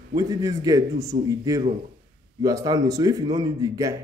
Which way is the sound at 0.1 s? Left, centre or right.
Centre.